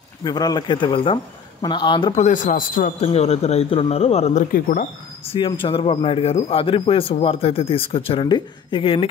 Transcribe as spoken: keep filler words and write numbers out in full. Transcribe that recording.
వివరాలకైతే వెళ్దాం. మన ఆంధ్రప్రదేశ్ రాష్ట్ర వ్యాప్తంగా ఎవరైతే రైతులు ఉన్నారో వారందరికీ కూడా సీఎం చంద్రబాబు నాయుడు గారు అదిరిపోయే శుభవార్త అయితే తీసుకొచ్చారండి. ఇక ఎన్నిక